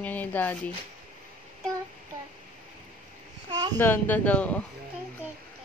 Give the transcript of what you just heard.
Ni Daddy. Donda daw.